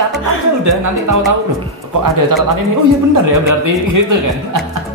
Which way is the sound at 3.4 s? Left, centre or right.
Right.